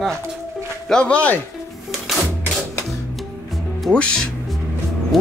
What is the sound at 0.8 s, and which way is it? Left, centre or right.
Speech, centre.